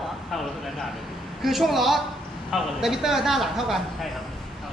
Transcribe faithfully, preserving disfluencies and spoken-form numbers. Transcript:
เท่ารถ standard เลย คือช่วงล้อ เท่ากันเลย diameter หน้าหลังเท่ากัน ใช่ครับ